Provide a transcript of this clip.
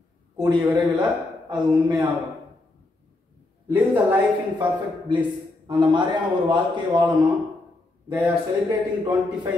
கூடிய விரைவில் அது உண்மையாகும். Live the life in perfect bliss. அந்த மாதிரியான ஒரு வாழ்க்கையை வாழணும். They are celebrating 25.